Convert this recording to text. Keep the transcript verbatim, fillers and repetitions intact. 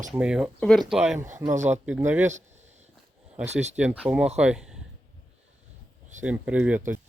Ми його вертаємо назад під навіс. Асистент, помахай. Всім привіт.